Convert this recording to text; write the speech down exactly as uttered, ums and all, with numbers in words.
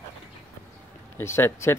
He said, set.